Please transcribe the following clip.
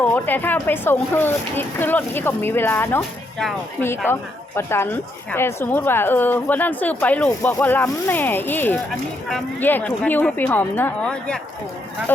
แต่ถ้าไปส่งหื้อ ขึ้นรถอี้ก็มีเวลาเนาะ เจ้า มีก็บ่ตัน เจ้า แต่สมมุติว่า เออ วันนั้นซื้อไปลูกบอกว่าลำแน่อี้ เออ อันนี้ทำ แยกถุงหิ้วหื้อปี้หอมนะ อ๋อ แยกถุงครับ